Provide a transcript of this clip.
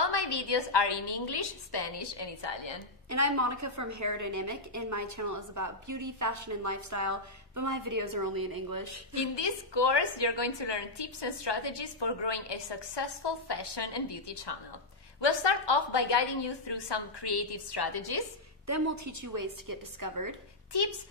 All my videos are in English, Spanish, and Italian. And I'm Monica from Hairodynamic, and my channel is about beauty, fashion, and lifestyle, but my videos are only in English. In this course, you're going to learn tips and strategies for growing a successful fashion and beauty channel. We'll start off by guiding you through some creative strategies. Then we'll teach you ways to get discovered. Tips